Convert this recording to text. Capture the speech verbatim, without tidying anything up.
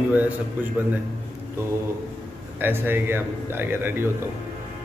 की वजह से सब कुछ बंद है। तो ऐसा है कि हम जाके रेडी होता हूँ।